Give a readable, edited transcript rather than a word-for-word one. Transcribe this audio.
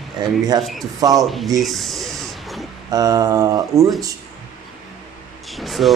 And we have to fight this Urouge. So